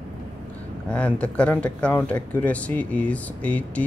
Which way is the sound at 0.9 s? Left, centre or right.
Centre.